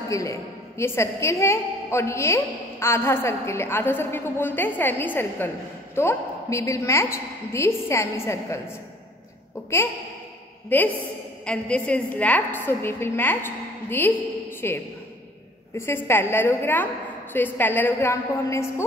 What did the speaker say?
Circle है, ये circle है और ये आधा सर्किल है। आधा सर्किल को बोलते हैं सेमी सर्कल। तो we will match these semi circles. Okay, this and this is left, so we will match these shape. This is parallelogram. So इस पैरेललोग्राम को हमने इसको